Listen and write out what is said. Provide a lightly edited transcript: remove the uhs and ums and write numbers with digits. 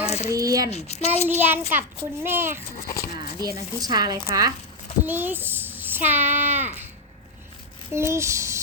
เรียน มาเรียนกับคุณแม่ค่ะ เรียนวิชาอะไรคะ ลิชา ลิช